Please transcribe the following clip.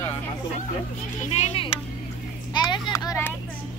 Er is een oranje.